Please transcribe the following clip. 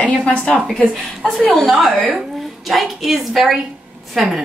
Any of my stuff, because as we all know, Jake is very feminine.